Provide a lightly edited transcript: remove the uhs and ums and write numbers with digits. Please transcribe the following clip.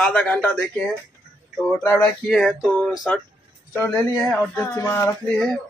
आधा घंटा देखे हैं तो ट्राई व्राई किए हैं, तो शर्ट ले लिए हैं और सीमा रख ली है।